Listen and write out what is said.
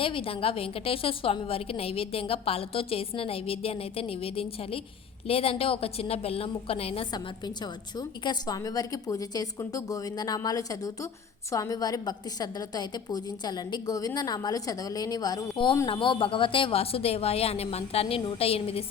అదేవిధంగా వెంకటేశ్వర స్వామి వారికి నైవేద్యంగా పాలతో చేసిన నైవేద్యాన్ని అయితే నివేదించాలి. లేదంటే ఒక చిన్న బెల్లం ముక్కనైనా సమర్పించవచ్చు. ఇక స్వామివారికి పూజ చేసుకుంటూ గోవిందనామాలు చదువుతూ స్వామివారి భక్తి శ్రద్ధలతో అయితే పూజించాలండి. గోవిందనామాలు చదవలేని వారు ఓం నమో భగవతే వాసుదేవాయ అనే మంత్రాన్ని 108.